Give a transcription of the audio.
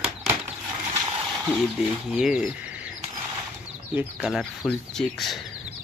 ये देखिए, ये कलरफुल चिक्स।